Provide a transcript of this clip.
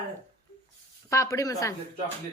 पापडी मग सांग. चॉकलेट.